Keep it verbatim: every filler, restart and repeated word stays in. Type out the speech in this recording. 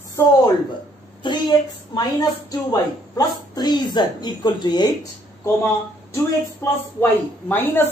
Solve three x minus two y plus three z equal to eight, comma two x plus y minus.